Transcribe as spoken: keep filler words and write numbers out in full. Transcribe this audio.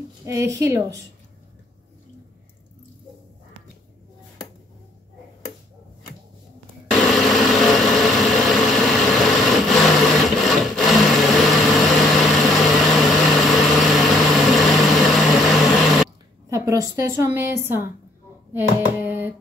Ε, χυλός. Θα προσθέσω μέσα ε,